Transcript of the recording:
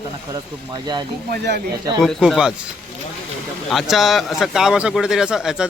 खरंच खूप मजा आली. खूप मजा आली. खूप खूप. आजचा असं काम असं कुठेतरी असं याचा.